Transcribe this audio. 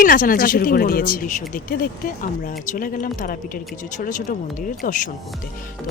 নাচানাচি শুরু করে দিয়েছে। দৃশ্য দেখতে দেখতে আমরা চলে গেলাম তারাপীঠের কিছু ছোট ছোট মন্দিরের দর্শন করতে। তো।